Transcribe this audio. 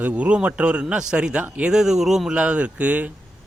அது உருவமற்றவர்னா சரிதான். எது எது உருவம் இல்லாதது இருக்குது?